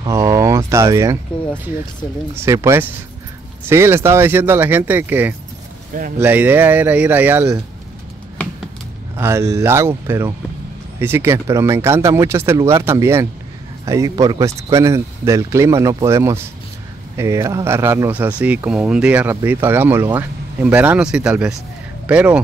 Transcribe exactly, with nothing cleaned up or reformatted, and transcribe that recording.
Oh, está bien. Quede así excelente. Sí, pues. Sí, le estaba diciendo a la gente que la idea era ir allá al, al lago, pero ahí sí que, pero me encanta mucho este lugar también. Ahí por cuestiones del clima no podemos eh, agarrarnos así como un día rapidito, hagámoslo, ¿ah? En verano sí tal vez, pero.